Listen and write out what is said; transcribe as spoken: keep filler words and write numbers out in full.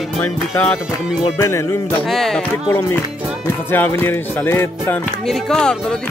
Mi ha invitato perché mi vuol bene, lui da, eh. da piccolo mi, mi faceva venire in scaletta. Mi ricordo, lo